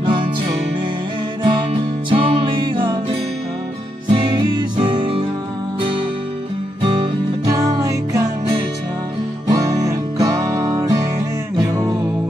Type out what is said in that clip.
လွမ်းချုံနေတာချောင်းလေးကလည်းသာစီးစင်ကအတန်းလိုက်ကန်တဲ့ချာဝမ်းကားတဲ့မျိုး။